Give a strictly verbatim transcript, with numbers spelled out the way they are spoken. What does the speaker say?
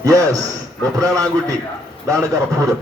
Yes, മൂപ്പരാണ് ആൺകുട്ടി. ഇതാണ് കർപ്പൂരം.